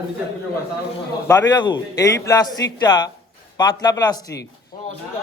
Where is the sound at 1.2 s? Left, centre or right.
Centre.